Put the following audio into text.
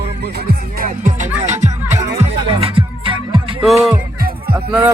তো আপনারা।